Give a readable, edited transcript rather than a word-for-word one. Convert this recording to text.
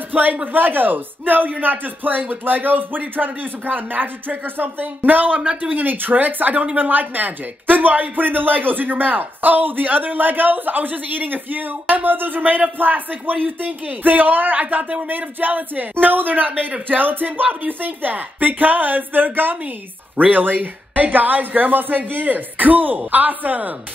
Playing with Legos. No, you're not just playing with Legos. What are you trying to do, some kind of magic trick or something? No, I'm not doing any tricks. I don't even like magic. Then why are you putting the Legos in your mouth? Oh, the other Legos? I was just eating a few. Emma, those are made of plastic. What are you thinking? They are? I thought they were made of gelatin. No, they're not made of gelatin. Why would you think that? Because they're gummies. Really? Hey guys, Grandma sent gifts. Cool. Awesome.